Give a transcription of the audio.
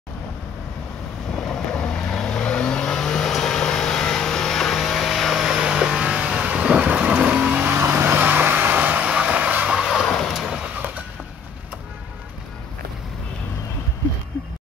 (no speech)